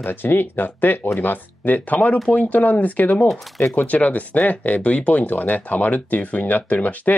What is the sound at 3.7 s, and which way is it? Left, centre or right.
Speech, left.